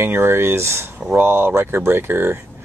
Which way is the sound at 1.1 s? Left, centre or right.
Right.